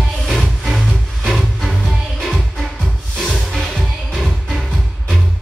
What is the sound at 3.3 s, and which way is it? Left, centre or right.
Music, centre.